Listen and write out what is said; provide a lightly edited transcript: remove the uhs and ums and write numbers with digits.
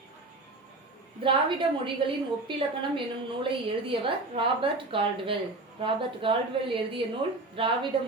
திராவிட மொழிகளின் ஒப்பிலக்கணம் எனும் நூலை எழுதியவர் ராபர்ட் கால்டுவெல். ராபர்ட் கால்டுவெல் எழுதிய நூல் திராவிட